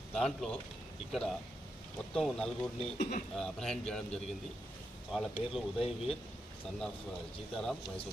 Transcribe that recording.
దాంట్లో ఇక్కడ మొత్తం నలుగురిని అప్రహెండ్ చేయడం జరిగింది. వాళ్ళ పేర్లు ఉదయ్ వీర్ సన్ ఆఫ్ సీతారాం, వయసు.